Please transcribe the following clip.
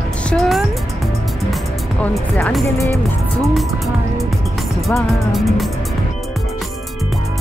Schön und sehr angenehm, nicht zu kalt, nicht zu warm.